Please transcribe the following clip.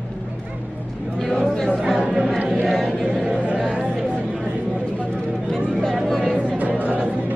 Dios te salve María, llena eres de gracia, el Señor es contigo. Bendita tú eres entre todas las mujeres.